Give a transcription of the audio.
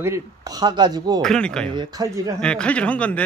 여기를 파가지고 그러니까요. 예, 칼질을 한 네, 칼질을 한 건데.